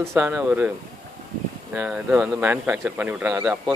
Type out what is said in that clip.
ஒரு இதை வந்து மேனுஃபேக்சர் பண்ணி விட்றாங்க. அது அப்போ.